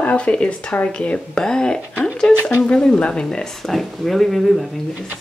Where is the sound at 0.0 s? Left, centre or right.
Left.